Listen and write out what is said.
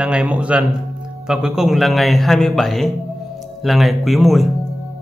Là ngày Mậu Dần và cuối cùng là ngày 27 là ngày Quý Mùi.